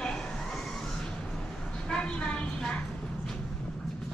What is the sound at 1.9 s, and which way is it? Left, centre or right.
Vehicle, centre.